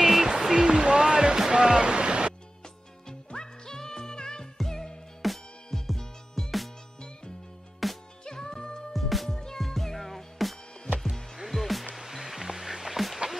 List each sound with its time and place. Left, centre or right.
0.0 s a sound: centre
1.5 s waterfall: right
3.1 s music: centre
4.6 s music: centre
7.8 s music: centre
8.3 s music: centre
8.9 s music: centre